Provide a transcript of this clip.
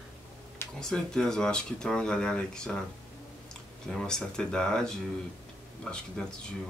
Com certeza, eu acho que tem uma galera aí que já tem uma certa idade, acho que dentro de